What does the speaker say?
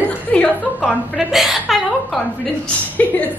You're so confident. I love how confident she is.